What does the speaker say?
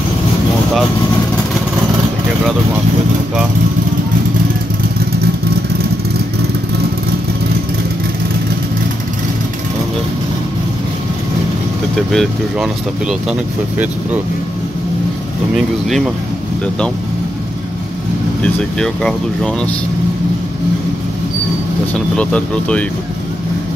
Desmontado, tem quebrado alguma coisa no carro. Thunder. TTB que o Jonas está pilotando, que foi feito pro Domingos Lima, Dedão. Esse aqui é o carro do Jonas, está sendo pilotado pelo Toigo.